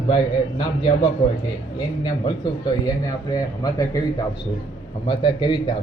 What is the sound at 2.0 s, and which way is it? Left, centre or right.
Speech, centre.